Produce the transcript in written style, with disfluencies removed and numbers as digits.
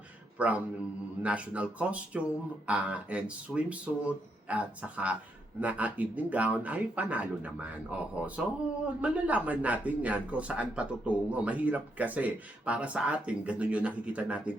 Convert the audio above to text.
From national costume and swimsuit at saka na evening gown ay panalo naman. Oho. So, malalaman natin yan kung saan patutungo. Mahirap kasi para sa atin, ganun yung nakikita natin.